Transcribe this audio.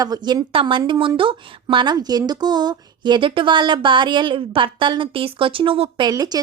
ఇంతమంది ముందు మనం ఎందుకు ఎదుటి వాళ్ళ భార్యలు భర్తలను తీసుకొచ్చి నువ్వు పెళ్లి.